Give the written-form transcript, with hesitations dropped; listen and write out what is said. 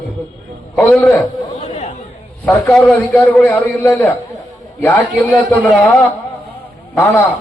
ಹೌದಿಲ್ರಿ? ಸರ್ಕಾರದ ಅಧಿಕಾರಿಗಳು ಯಾರು ಇಲ್ಲ ಅಲ್ಲಿ. ಯಾಕೆ ಇಲ್ಲ ಅಂತಂದ್ರ ನಾನ.